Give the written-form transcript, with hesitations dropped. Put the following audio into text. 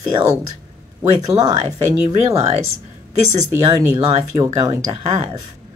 Filled with life, and you realize this is the only life you're going to have.